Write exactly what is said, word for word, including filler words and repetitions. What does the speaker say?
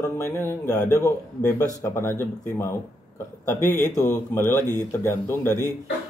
Mainnya nggak ada kok, bebas kapan aja Bekti mau. Tapi itu kembali lagi tergantung dari.